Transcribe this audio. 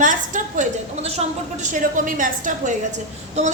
Messed up হয়ে যায়। তোমাদের সম্পর্কটা সেরকমই ম্যাসড আপ হয়ে গেছে। তোমাদের।